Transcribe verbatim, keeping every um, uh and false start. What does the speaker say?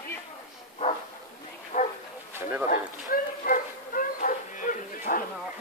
Per me va bene.